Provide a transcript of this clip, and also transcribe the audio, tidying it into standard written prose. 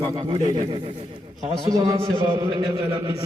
Makbul eyle. Hasıl olan sevabı evvela biz.